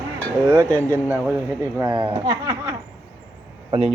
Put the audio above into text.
เออ ใจเย็นๆ นะ เขาจะเฮ็ดอีกนะ ตอนนี้